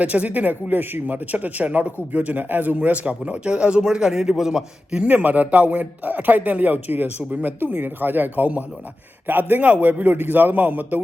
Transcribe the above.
ချက်စီတင်တဲ့အခုလက်ရှိမှာတစ်ချက်တစ်ချက်နောက်တစ်ခုပြောချင်တဲ့ Enzo Maresca ပေါ့နော်။ Enzo Maresca နေဒီပေါ်မှာဒီနှစ်မှာဒါတာဝန်အထိုက်တန်လျောက်ကြေးတယ်ဆိုပေမဲ့သူ့အနေနဲ့တခါကျရင်ခေါင်းမာလွန်တာ။ဒါအသင်းကဝယ်ပြီးလို့ဒီကစားသမားကိုမသုံး